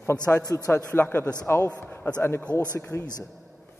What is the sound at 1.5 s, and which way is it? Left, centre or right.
Speech, left.